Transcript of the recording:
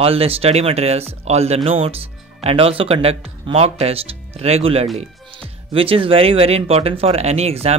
All the study materials, all the notes, and also conduct mock test regularly, which is very very important for any exam.